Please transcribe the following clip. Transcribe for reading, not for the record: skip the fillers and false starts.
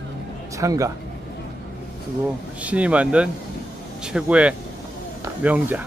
창가, 그리고 신이 만든 최고의 명작.